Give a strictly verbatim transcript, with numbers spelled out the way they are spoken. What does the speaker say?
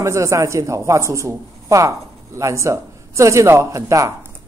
面这个三个箭头画粗粗，画蓝色，这个箭头很大。